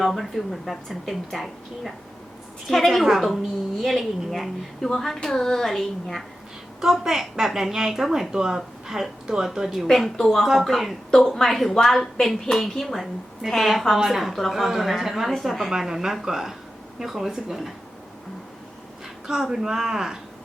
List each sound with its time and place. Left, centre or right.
0.0 s a woman's voice: centre
4.9 s a woman's voice: centre
6.8 s a woman's voice: centre
9.8 s a woman's voice: centre
15.7 s a woman's voice: centre
19.3 s a woman's voice: centre